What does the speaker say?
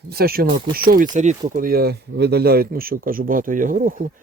Все, що на кущові, це рідко, коли я видаляю, тому що, кажу, багато є гороху.